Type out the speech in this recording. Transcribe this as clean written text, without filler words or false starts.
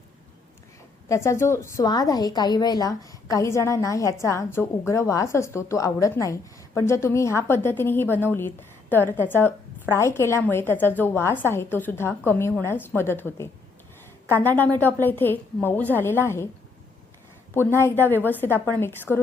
त्याचा जो स्वाद आहे, काही वेळेला काही जणांना ह्याचा जो उग्र वास असतो तो आवडत नाही, पण जर तुम्ही ह्या पद्धतीने ही बनवलीत तर त्याचा फ्राय केल्यामुळे त्याचा जो वास आहे तो सुद्धा कमी होण्यास मदत होते. कांदा टोमॅटो आपला इथे मऊ झालेला आहे. पुन्हा एकदा व्यवस्थित आपण मिक्स करून.